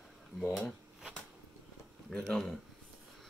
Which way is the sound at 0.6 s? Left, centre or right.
Centre.